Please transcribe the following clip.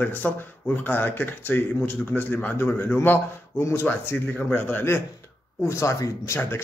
القصر ويبقى هكاك حتى يموتوا دوك الناس اللي ما عندهم المعلومة، ويموت واحد السيد اللي كان بيهضر عليه وصافي مشى داك.